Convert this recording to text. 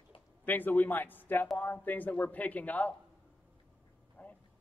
Things that we might step on, things that we're picking up. Right?